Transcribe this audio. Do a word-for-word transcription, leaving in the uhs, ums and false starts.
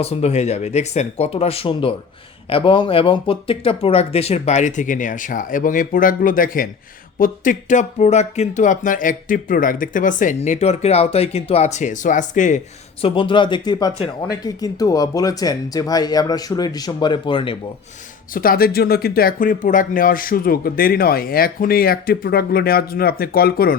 পছন্দ হয়ে যাবে। দেখছেন কতটা সুন্দর, এবং এবং প্রত্যেকটা প্রোডাক্ট দেশের বাইরে থেকে নিয়ে আসা। এবং এই প্রোডাক্টগুলো দেখেন, প্রত্যেকটা প্রোডাক্ট কিন্তু আপনার অ্যাক্টিভ প্রোডাক্ট, দেখতে পাচ্ছেন নেটওয়ার্কের আওতায় কিন্তু আছে। সো আজকে সো বন্ধুরা দেখতেই পাচ্ছেন, অনেকেই কিন্তু বলেছেন যে ভাই আমরা ষোলোই ডিসেম্বরে পরে নেব। সো তাদের জন্য কিন্তু এখনই প্রোডাক্ট নেওয়ার সুযোগ, দেরি নয়, এখনই অ্যাক্টিভ প্রোডাক্টগুলো নেওয়ার জন্য আপনি কল করুন।